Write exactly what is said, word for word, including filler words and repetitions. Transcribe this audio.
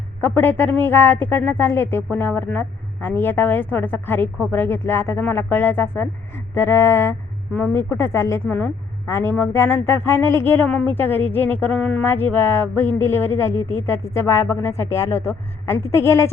कपडे तर मी गा तिकडनंच आणले होते पुण्यावरूनच. आणि येता वेळेस थोडंसं खारीक खोबरं घेतलं. आता तुम्हाला कळलंच असेल तर मम्मी कुठं चाललेत म्हणून. आणि मग त्यानंतर फायनली गेलो मम्मीच्या घरी, जेणेकरून माझी बा बहीण डिलिव्हरी झाली होती, तर तिचं बाळ बघण्यासाठी आलो होतो. आणि तिथे गेल्याच्या.